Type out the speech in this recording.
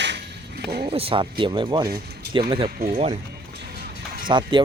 โอ้ย สาดเตรียมไว้บ่นี่ เตรียมไว้ถ้าปูบ่นี่ สาดเตรียม